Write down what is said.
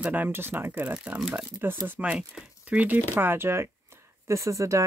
But I'm just not good at them. But this is my 3D project. This is a die.